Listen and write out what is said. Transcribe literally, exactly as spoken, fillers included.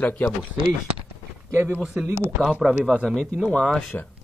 Aqui a vocês, quer ver, você liga o carro para ver vazamento e não acha.